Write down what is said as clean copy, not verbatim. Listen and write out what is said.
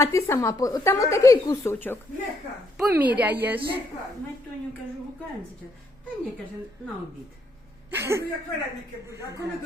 А ти сама, там отакий кусочок. Нехай. Поміряєш. Нехай. Ми Тоню, кажу, гукаємо зараз. Та ні, каже, на обід. Кажу, як вареники буде, а коли.